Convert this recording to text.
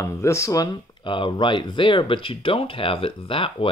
this one right there, but you don't have it that way.